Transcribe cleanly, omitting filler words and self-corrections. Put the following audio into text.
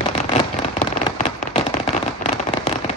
(no speech)